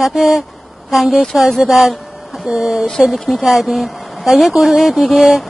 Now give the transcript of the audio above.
چپ تنگه چهارزبر شلیک می‌کردیم و یه گروه دیگه.